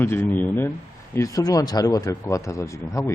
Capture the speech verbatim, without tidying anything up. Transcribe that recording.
드리는 이유는 이 소중한 자료가 될 것 같아서 지금 하고.